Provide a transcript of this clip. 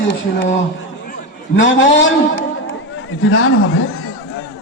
ছিল, no ball, একটি run হবে।